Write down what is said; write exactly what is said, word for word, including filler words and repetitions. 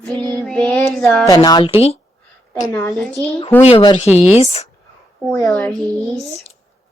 Will bear the penalty, penalty, whoever he is. Whoever he is.